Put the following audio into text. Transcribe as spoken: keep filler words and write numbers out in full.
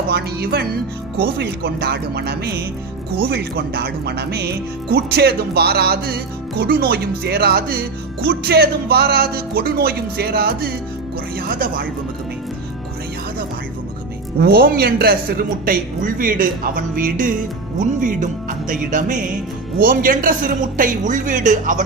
வாணி இவன் கோவில் கொண்டாடு மனமே, கோவில் கொண்டாடு மனமே. கூற்றேதும் வாராது கொடுநோயும் சேராது, கூற்றேதும் வாராது கொடுநோயும் சேராது, குறையாத வாழ்வு மிகுமே, குறையாத வாழ்வு மிகுமே. ஓம் என்ற சிறுமுட்டை உள்வீடு அவன் வீடு, உன் வீடும் அந்த இடமே. ஓம் என்ற சிறுமுட்டை உள்வீடு அவன்.